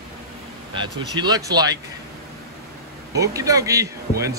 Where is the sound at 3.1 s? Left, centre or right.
Centre.